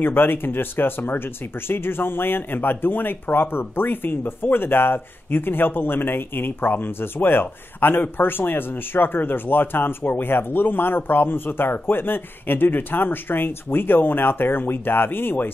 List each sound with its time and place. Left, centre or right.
0.0 s speech: left